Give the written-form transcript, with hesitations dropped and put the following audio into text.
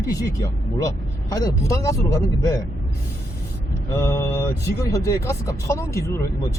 LPG 기야 몰라. 하여튼 부탄가스로 가는 건데, 지금 현재 가스값 1,000원 기준으로 뭐.